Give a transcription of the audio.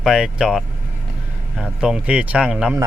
ไปจอด ตรงที่ชั่งน้ำหนัก